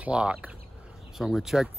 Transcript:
O'clock. So I'm going to check